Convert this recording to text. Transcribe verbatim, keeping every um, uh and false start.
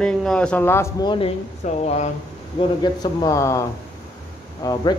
Uh, so last morning, so uh, I'm gonna get some uh, uh, breakfast.